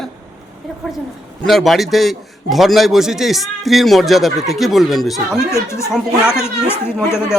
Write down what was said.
আপনার বাড়িতে ধর্নায় বসেছে স্ত্রীর মর্যাদা পেতে, কি বলবেন বিষয়টা? আমি যদি সম্পর্ক না থাকে, কি করে স্ত্রীর মর্যাদা দেওয়া?